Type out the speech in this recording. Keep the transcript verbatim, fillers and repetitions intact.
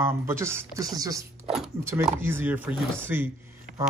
Um, but just this is just to make it easier for you to see.